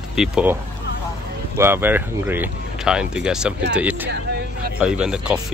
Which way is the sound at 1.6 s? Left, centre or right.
Centre.